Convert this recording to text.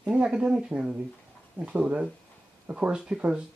In the academic community included, of course, because